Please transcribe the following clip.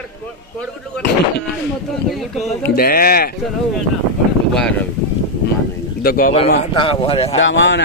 They. దో గోపాల్ మా. దా మామ.